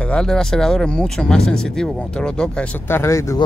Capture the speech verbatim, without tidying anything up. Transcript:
Pedal del acelerador es mucho más sensitivo. Cuando usted lo toca, eso está ready to go.